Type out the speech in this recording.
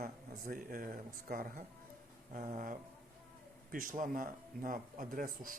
Скарга пішла на адресу.